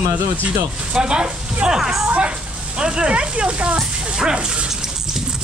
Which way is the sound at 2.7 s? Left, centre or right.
Right.